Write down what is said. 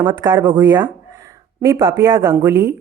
चमत्कार बघूया. मी पापिया गांगुली.